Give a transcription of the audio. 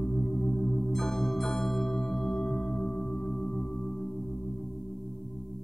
(no speech)